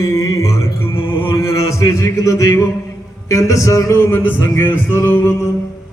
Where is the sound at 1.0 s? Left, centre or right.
Left.